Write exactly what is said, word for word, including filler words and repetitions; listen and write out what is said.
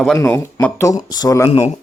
ಮತ್ತು ಸೋಲನ್ನು.